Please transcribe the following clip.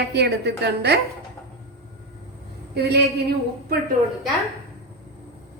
എടുത്തിട്ടുണ്ട്. ഇതിലേക്ക് ഇനി ഉപ്പിട്ട് കൊടുക്കാം.